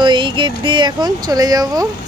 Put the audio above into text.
তো এই গেট দিয়ে এখন চলে যাব।